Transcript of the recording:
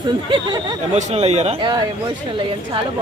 Emotional అయ్యారా? Emotional అయ్యాను చాలా.